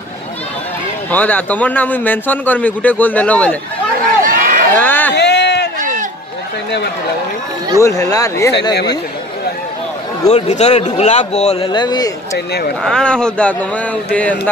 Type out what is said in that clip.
ହଁ ଦା, ତମର ନାଁ ମୁଇଁ ମେନସନ୍ କରମି, ଗୁଟେ ଗୋଲ ଦେଲ ବୋଇଲେ। ଗୋଲ ହେଲା ରେ, ହେଲେ ବି ଗୋଲ ଭିତରେ ଢୁକଲା ବଲ୍, ହେଲେ ବି କାଣା ହୋ ଦା, ତମେ ଗୁଟେ ଏନ୍ତା।